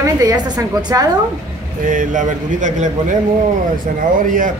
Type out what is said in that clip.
Ya está sancochado. La verdurita que le ponemos, zanahoria,